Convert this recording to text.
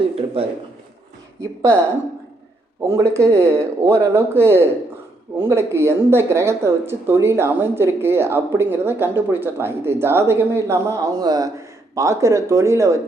இருப்பார். இப்போ உங்களுக்கு ஓரளவுக்கு உங்களுக்கு எந்த கிரகத்தை வச்சு தொழில் அமைஞ்சிருக்கு அப்படிங்கிறத கண்டுபிடிச்சிடலாம். இது ஜாதகமே இல்லாமல் அவங்க பார்க்குற தொழிலை.